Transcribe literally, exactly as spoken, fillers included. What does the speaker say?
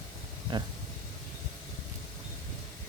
อ่ะ